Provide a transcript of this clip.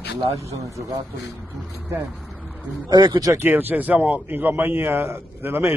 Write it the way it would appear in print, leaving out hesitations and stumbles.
Là ci sono giocattoli di tutti i tempi. Ed eccoci a Kielce, siamo in compagnia della.